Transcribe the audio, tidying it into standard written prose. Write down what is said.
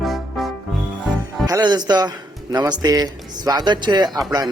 Hello દોસ્તો, નમસ્તે. સ્વાગત છે આપણા.